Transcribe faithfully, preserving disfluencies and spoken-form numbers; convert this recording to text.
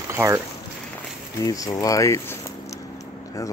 Cart needs the light. Has